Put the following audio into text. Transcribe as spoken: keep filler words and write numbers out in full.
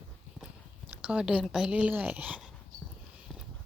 ก็เดินไปเรื่อยๆ